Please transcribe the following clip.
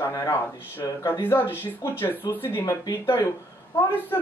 Ne radiš. Kad izađeš iz kuće, susjedi me pitaju, ali se